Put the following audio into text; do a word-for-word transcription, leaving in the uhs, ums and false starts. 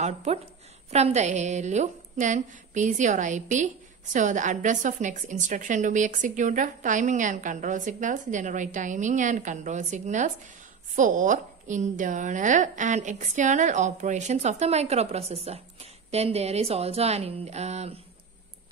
Output from the A L U, then P C or I P, so the address of next instruction to be executed, timing and control signals, generate timing and control signals for internal and external operations of the microprocessor. Then there is also an in, um,